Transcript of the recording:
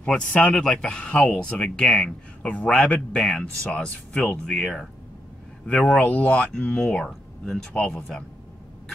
What sounded like the howls of a gang of rabid bandsaws filled the air. There were a lot more than 12 of them.